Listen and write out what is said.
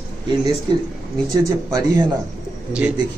ये लेस के नीचे जो परी है ना, ये देखिए।